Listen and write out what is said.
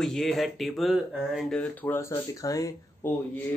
ये है table and थोड़ा सा दिखाएं, ओ ये।